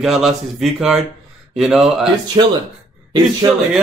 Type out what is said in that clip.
Guy lost his V card. You know, He's chilling. He's chilling.